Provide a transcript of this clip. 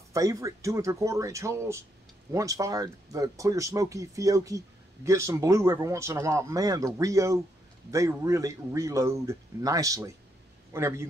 Favorite 2 3/4 inch hulls. Once fired, the clear smoky Fiocchi. Get some blue every once in a while. Man, the Rio, they really reload nicely whenever you